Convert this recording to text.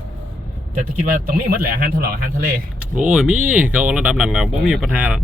แต่ถ้าคิดว่าต้องมีหมดแหละอาหารทะเลอาหารทะเล โอ้ยมีเขาระดับนั้นแล้วบ่มีปัญหาหรอก